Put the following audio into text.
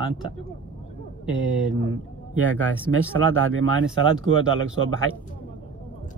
Maanta. Yeah guys, meesha salaada hadda imaanay, salaad koowaad waa laga soo baxay.